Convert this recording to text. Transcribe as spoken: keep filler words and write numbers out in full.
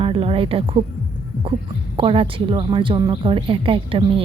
লড়াইটা খুব খুব কড়া ছিল আমার জন্য, কারণ একা একটা মেয়ে।